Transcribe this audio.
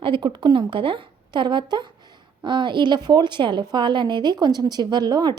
అది కుట్టుకున్నాం కదా. తర్వాత ఇలా ఫోల్డ్ చేయాలి. ఫాల్ అనేది కొంచెం చివర్లో అటు.